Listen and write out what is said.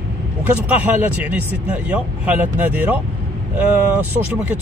وكتبقى حالات يعني استثنائية، حالات نادرة. ال social ما.